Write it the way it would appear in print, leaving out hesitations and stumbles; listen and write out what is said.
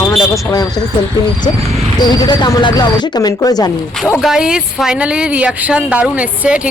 না, দেখো সবাই আমার সাথে সেলফি নিচ্ছে। তো ভিডিওটা কেমন লাগলো অবশ্যই কমেন্ট করে জানিও। তো guys, finally reaction দারুণ এসছে, ঠিক।